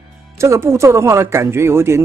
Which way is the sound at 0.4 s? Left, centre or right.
Right.